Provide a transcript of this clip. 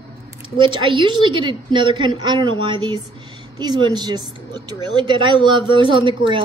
Which I usually get another kind of, I don't know why these ones just looked really good. I love those on the grill.